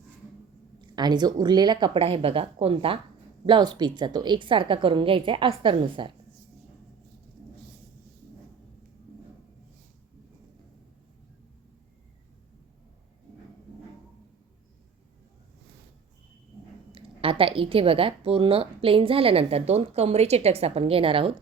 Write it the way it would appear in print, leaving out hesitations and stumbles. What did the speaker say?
आणि जो उरलेला कपडा आहे बघा कोणता ब्लाऊज पीसचा, तो एकसारखा करून घ्यायचा आहे अस्तरनुसार. आता इथे बघा पूर्ण प्लेन झाल्यानंतर दोन कमरेचे टक्स आपण घेणार आहोत.